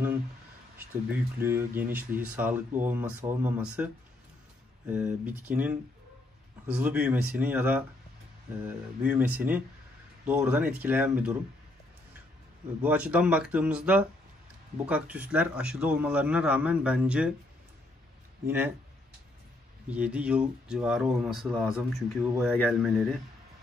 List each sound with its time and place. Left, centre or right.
1.1 s a man's voice: centre
6.8 s a man's voice: centre
12.8 s a man's voice: centre
19.9 s a man's voice: centre